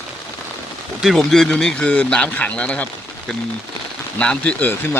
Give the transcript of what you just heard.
ที่ผมยืนอยู่นี่คือน้ำขังแล้วนะครับ เป็น น้ำที่เอ่อขึ้นมา